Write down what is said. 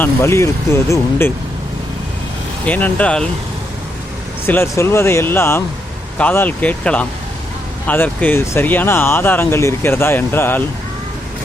நான் வலியுறுத்துவது உண்டு. ஏனென்றால் சிலர் சொல்வதையெல்லாம் காதால் கேட்கலாம், அதற்கு சரியான ஆதாரங்கள் இருக்கிறதா என்றால்.